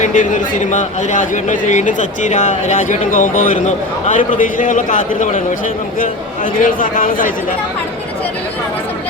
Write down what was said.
വേണ്ടിയിരുന്ന ഒരു സിനിമ, അത് രാജുവേട്ടനെ വെച്ച് വീണ്ടും സച്ചി രാജുവേട്ടൻ കോമ്പോ വരുന്നു. ആ ഒരു പ്രതീക്ഷയിൽ നമ്മൾ കാത്തിരുന്ന പടമായിരുന്നു. പക്ഷേ നമുക്ക് അതിനെ കാണാൻ സാധിച്ചില്ല. പടത്തിന് ചെറിയൊരു.